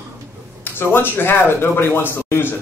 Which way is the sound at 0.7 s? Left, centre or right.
Left.